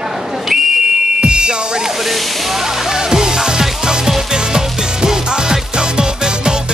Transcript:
Y'all ready for this? I like to move it, move it. I like to move it, move it.